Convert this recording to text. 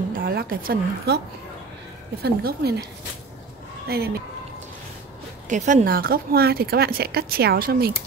Đó là cái phần gốc. Cái phần gốc này này. Đây là mình. Cái phần gốc hoa thì các bạn sẽ cắt chéo cho mình.